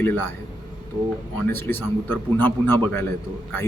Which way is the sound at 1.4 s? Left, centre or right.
Centre.